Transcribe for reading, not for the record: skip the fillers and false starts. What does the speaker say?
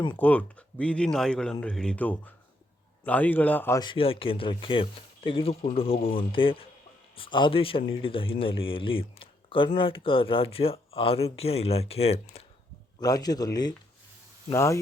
Court ಬೀದಿ ನಾಯಿಗಳನ್ನು ಹಿಡಿದು ನಾಯಿಗಳ ಆಶ್ರಯ ಕೇಂದ್ರಕ್ಕೆ ತೆಗೆದುಕೊಂಡು ಹೋಗುವಂತೆ ಆದೇಶ ನೀಡಿದ ಹಿನ್ನೆಲೆಯಲ್ಲಿ ಕರ್ನಾಟಕ ರಾಜ್ಯ ಆರೋಗ್ಯ ಇಲಾಖೆ ರಾಜ್ಯದಲ್ಲಿ ನಾಯಿ.